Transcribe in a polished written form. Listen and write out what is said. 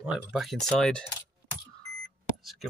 Right, we're back inside. Let's give